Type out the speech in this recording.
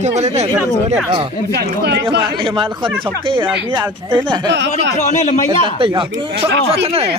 Ko le ne, ko le ne. Ya ma khon chong ke, ngi ya te ne. Ko ne le maya. Te ya. So ne.